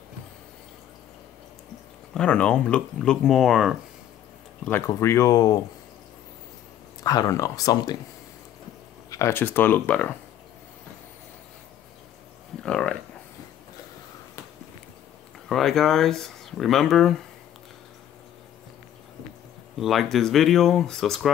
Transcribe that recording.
I don't know, look more like a real, I don't know, something. I just thought it looked better. All right. All right, guys, remember, like this video, subscribe.